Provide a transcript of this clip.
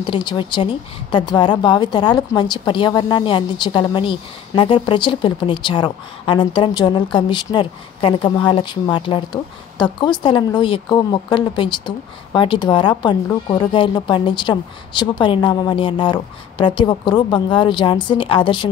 నియంత్రించవచ్చని, తద్వారా భావితరాలకు మంచి పర్యావరణాన్ని అందించగలమని నగర ప్రజలు పిలుపునిచ్చారు. అనంతరం జోనల్ కమిషనర్ కనక మహాలక్ష్మి మాట్లాడుతూ తక్కువ స్థలంలో ఎక్కువ మొక్కలను పెంచుతూ వాటి ద్వారా పండ్లు, కూరగాయలను పండించడం శుభపరిణామమని అన్నారు. ప్రతి ఒక్కరూ బంగారు ఝాన్సీని ఆదర్శంగా.